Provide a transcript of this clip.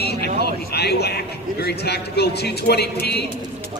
I call it the IWAC, very tactical, 220P.